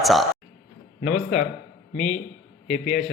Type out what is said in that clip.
नमस्कार, मी API.